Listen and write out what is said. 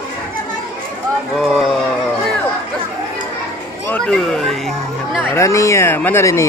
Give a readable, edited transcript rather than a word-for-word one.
Oh. Waduh. Rania, mana Rania?